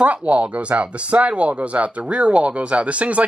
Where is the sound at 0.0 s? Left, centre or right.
Right.